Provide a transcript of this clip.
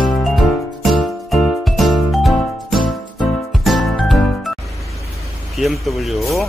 BMW.